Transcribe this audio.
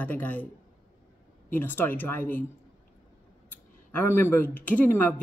I think I started driving. I remember getting in my